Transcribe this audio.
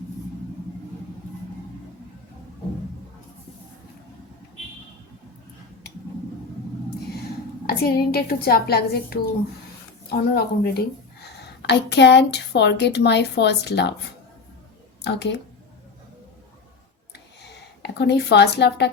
আজকে রিডিংটা একটু চাপ লাগছে, একটু অন্যরকম reading. I can't forget my first love. Okay, এখন এই ফার্স্ট লাভটা।